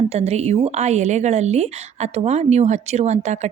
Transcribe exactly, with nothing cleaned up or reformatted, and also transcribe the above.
ಅಂತಂದರೆ ಇವು ಆ ಎಲೆಗಳಲ್ಲಿ ಅಥವಾ ನೀವು ಹಚ್ಚಿರುವಂಥ.